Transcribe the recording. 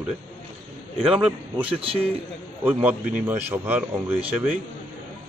এখানে আমরা বসেছি ওই মত বিনিময় সভার অঙ্গ হিসেবেই।